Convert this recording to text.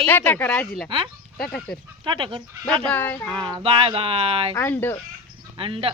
टाटा कर आजीला. हा? टाटा कर. टाटा कर. Bye bye. हा, बाय बाय. अंड. अंड.